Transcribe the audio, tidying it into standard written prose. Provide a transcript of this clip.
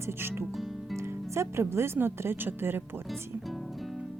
Штук. Це приблизно 3-4 порції.